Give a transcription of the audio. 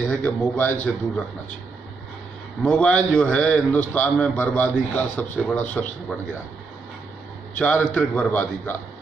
है कि मोबाइल से दूर रखना चाहिए। मोबाइल जो है हिंदुस्तान में बर्बादी का सबसे बड़ा शस्त्र बन गया, चारित्रिक बर्बादी का।